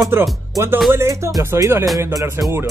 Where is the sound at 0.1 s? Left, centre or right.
Right.